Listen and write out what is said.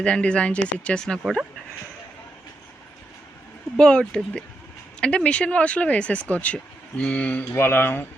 Design చేసి ఇచ్చేసినా కూడా బాగుంటుంది. అంటే మిషన్ వాష్లో వేసేసుకోవచ్చు. Voilà.